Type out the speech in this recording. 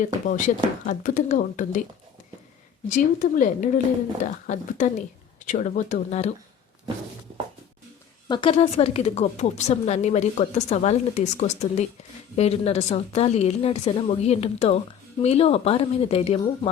యొక్క భవిష్యత్తు అద్భుతంగా ఉంటుంది. జీవితంలో ఎన్నడూ లేనంత అద్భుతాన్ని చూడబోతూ ఉన్నారు. మకర రాశి వారికి ఇది గొప్ప ఉపశమనాన్ని మరియు కొత్త సవాళ్ళను తీసుకొస్తుంది. 7.5 సంవత్సరాలు ఏలినాటి శని ముగియడంతో మీలో అపారమైన ధైర్యము,